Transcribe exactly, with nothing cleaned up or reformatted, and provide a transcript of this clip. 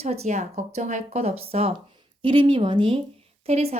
처지야. 걱정할 것 없어. 이름이 뭐니? 테레사.